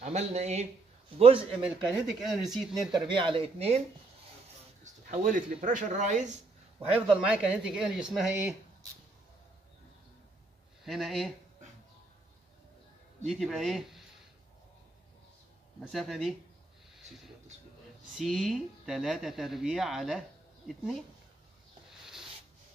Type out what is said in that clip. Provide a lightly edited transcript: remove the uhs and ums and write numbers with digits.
عملنا إيه؟ جزء من ال kinetic energy C 2 تربيع على 2 اتحولت ل pressure rise، وهيفضل معايا kinetic energy اسمها إيه؟ هنا إيه؟ دي تبقى إيه؟ المسافة دي C 3 تربيع على 2.